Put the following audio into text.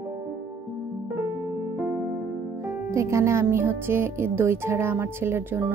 তো এখানে আমি হচ্ছে দই ছাড়া আমার ছেলের জন্য।